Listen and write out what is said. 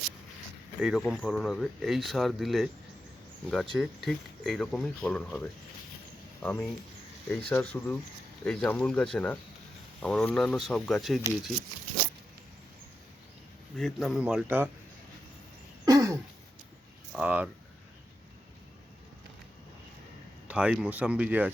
এই রকম ফলন হবে। এই সার দিলে গাছে ঠিক এই রকমই ফলন হবে। আমি এই সার শুধু এই জামরুল গাছে না, আমার অন্যান্য সব গাছেই দিয়েছি। ভিয়েতনামি মালটা আর থাই মোসাম্বি যে আছে।